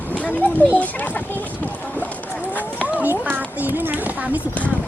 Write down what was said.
นั่นนู่นนี่ ใช่ไหมคะพี่ ถูกต้อง มีปลาตีนด้วยนะปลาไม่สุภาพ